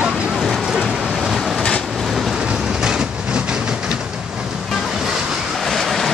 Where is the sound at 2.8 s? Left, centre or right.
Centre.